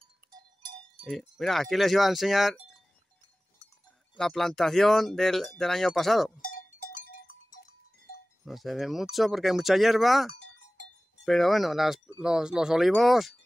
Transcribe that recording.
Y mira, aquí les iba a enseñar la plantación del año pasado. No se ve mucho porque hay mucha hierba, pero bueno, los olivos.